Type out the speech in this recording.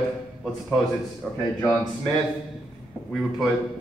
Let's suppose it's, okay, John Smith. We would put